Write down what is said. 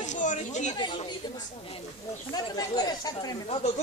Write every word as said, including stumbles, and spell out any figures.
Gore ćide.